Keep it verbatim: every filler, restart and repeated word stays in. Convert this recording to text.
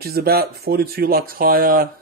Which is about forty-two lux higher.